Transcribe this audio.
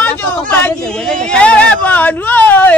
Ojú pàjì eré bọ̀dún.